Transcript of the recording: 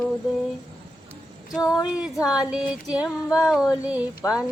दे. चोळी झाली चिंबवली.